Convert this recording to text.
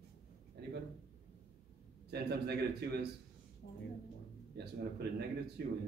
Anybody? 10 times negative 2 is? Negative 20. Yes, I'm going to put a negative 2 in.